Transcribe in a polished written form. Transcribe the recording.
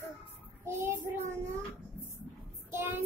Hey Bruno, can